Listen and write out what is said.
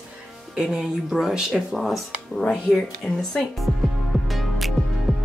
And then you brush and floss right here in the sink.